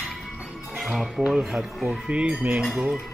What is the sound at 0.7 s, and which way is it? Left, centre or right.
Speech, centre.